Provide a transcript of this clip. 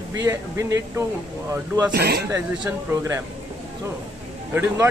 We need to do a sensitization program. So it is not.